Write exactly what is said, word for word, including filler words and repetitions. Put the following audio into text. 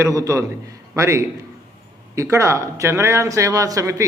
జరుగుతోంది. మరి ఇక్కడ చంద్రయాన్ సేవా సమితి.